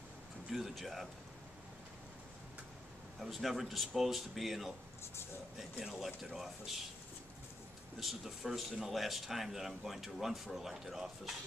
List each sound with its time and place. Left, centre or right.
0.5 s speech: centre
3.2 s speech: centre
5.9 s speech: centre
8.0 s speech: centre